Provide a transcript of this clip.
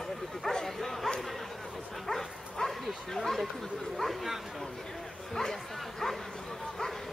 Dici, no? Da qui. Sì, è stato.